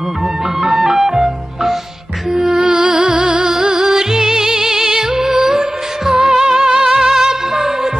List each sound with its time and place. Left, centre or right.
0.6 s music: centre
2.6 s music: right